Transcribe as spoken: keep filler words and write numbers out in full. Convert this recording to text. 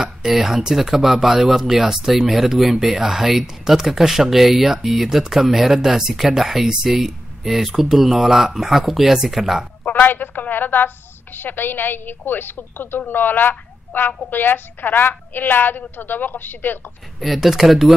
Ee hantida ka baaba'day waad qiyaastay, meherad weyn bay ahayd. Dadka ka shaqeeya iyo dadka meheradaasi ka dhaxaysay ee isku dul noolaa maxaa ku qiyaasi kadhaa? Wallaahi dadka meheradaas ka shaqaynaya iyo kuwa isku ku dul noolaa waxaan ku qiyaasi karaa ilaa adigu toddoba qof, sideed qof. Dad kala duwan.